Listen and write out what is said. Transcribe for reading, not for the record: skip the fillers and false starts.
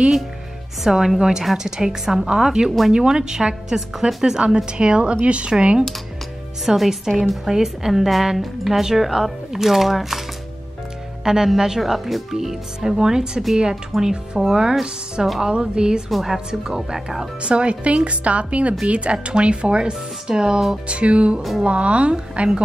So I'm going to have to take some off. When you want to check, just clip this on the tail of your string so they stay in place, and then measure up your beads. I want it to be at 24, so all of these will have to go back out. So I think stopping the beads at 24 is still too long. I'm